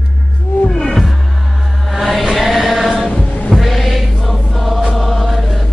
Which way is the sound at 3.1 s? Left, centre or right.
Left.